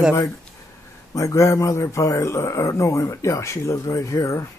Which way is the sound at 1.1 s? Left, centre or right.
Left.